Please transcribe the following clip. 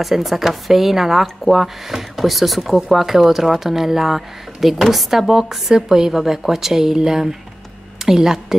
Senza caffeina, l'acqua, questo succo qua che avevo trovato nella Degustabox, poi vabbè qua c'è il latte.